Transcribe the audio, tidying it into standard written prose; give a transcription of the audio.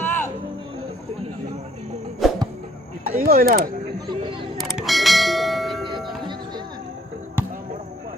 Ingo ina.